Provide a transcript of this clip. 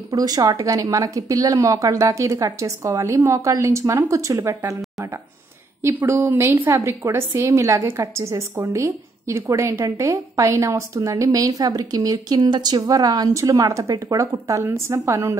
ఇప్పుడు షార్ట్గానే మనకి పిల్లల మోకాళ్ళ దాకా ఇది కట్ చేసుకోవాలి. మోకాళ్ళ నుంచి మనం కుచ్చులు పెట్టాలన్నమాట. ఇప్పుడు మెయిన్ ఫ్యాబ్రిక్ కూడా సేమ్ ఇలాగే కట్ చేసేసుకోండి. ఇది కూడా ఏంటంటే పైన వస్తుందండి. మెయిన్ ఫ్యాబ్రిక్కి మీరు కింద చివర అంచులు మడత పెట్టి కూడా కుట్టాల్సిన పని ఉండదు.